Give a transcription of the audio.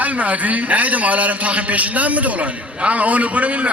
Gelmedi. Neydim, alarm takım peşinden mi dolanıyor? Yani onu bunu bilmem.